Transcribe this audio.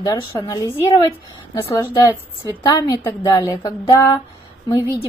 Дальше анализировать, наслаждается цветами и так далее. Когда мы видим